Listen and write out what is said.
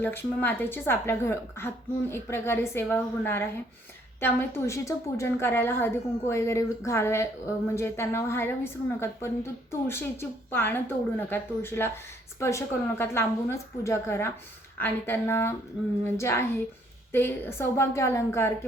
लक्ष्मी मातेचीच आपल्या हातून एक प्रकारे सेवा होणार आहे. त्यामुळे तुळशीचं पूजन करायला हळदी कुंकू वगैरे म्हणजे त्यांना व्हायला विसरू नका, परंतु तुळशीची पानं तोडू नका, तुळशीला स्पर्श करू नका, लांबूनच पूजा करा. आणि त्यांना जे आहे ते सौभाग्य अलंकार.